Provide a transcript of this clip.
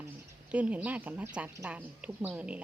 ตื่นขึ้นมาก็มาจัดร้านทุกมื้อนี่